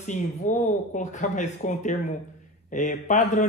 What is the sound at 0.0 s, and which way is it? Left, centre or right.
Speech, left.